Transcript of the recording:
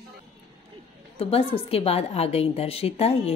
तो बस उसके बाद आ गई दर्शिता। ये।